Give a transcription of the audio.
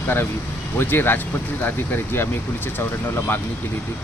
करावी व जे राजपत्रित अधिकारी, जी आम्ही 1994ला मागणी केली होती.